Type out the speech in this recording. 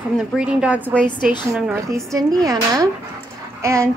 From the Breeding Dogs Waystation of Northeast Indiana. And